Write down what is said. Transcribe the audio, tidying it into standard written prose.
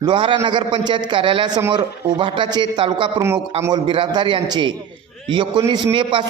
लोहारा नगरपंचायत कार्यालयासमोर उबाठाचे तालुका प्रमुख अमोल बिराजदार यांचे 19 मे पासून.